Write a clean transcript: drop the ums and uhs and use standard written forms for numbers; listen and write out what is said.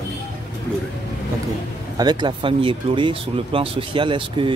Éplorée. Ok. Avec la famille éplorée, sur le plan social, est-ce que